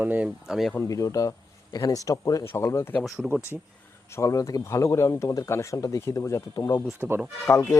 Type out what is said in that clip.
আমি এখন ভিডিওটা এখানে স্টপ করে সকালবেলা থেকে আবার শুরু করছি। সকালবেলা থেকে ভালো করে আমি তোমাদের কানেকশনটা দেখিয়ে দেবো, যাতে তোমরাও বুঝতে পারো। কালকে।